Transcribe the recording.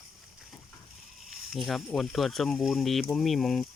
นี่ครับอ้วนท้วนสมบูรณ์ดีบ่มีหมอง